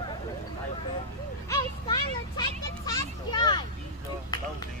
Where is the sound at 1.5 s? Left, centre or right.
Centre.